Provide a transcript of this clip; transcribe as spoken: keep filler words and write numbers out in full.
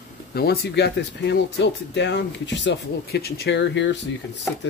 Now once you've got this panel tilted down, get yourself a little kitchen chair here so you can sit this